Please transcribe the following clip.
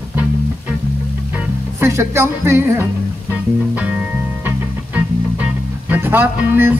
Fish are jumping. The cotton is